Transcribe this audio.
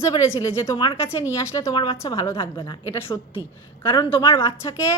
পেরেছিলে যে তোমার কাছে নিয়ে আসলে তোমার বাচ্চা ভালো থাকবে না, এটা সত্যি। কারণ তোমার বাচ্চাকে